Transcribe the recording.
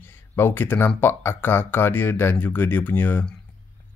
Baru kita nampak akar-akar dia dan juga dia punya.